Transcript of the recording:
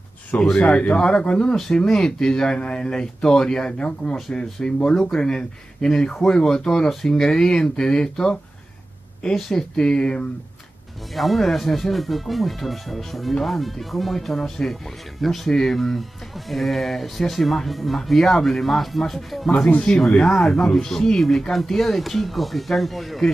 Sobre Exacto. Ahora, cuando uno se mete ya en la historia, ¿no? Como se involucra en el juego de todos los ingredientes de esto, es a uno le da la sensación de, pero ¿cómo esto no se resolvió antes? ¿Cómo esto no se hace más viable, más funcional, más visible? Cantidad de chicos que están